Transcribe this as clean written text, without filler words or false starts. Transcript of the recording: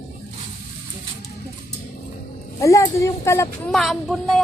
Ala, doon yung kalap, maambon na.